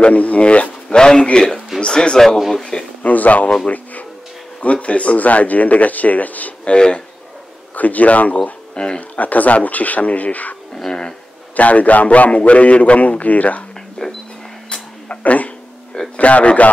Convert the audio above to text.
Ni nkeya. Ngaho mbwira, sinzahubuke. Ntuzahubagurike. Gute se? Uzagende gake gake kugira ngo atazagucishamo ijisho. Bya bigambo wa mugore yirirwa amubwira. Bya bigambo.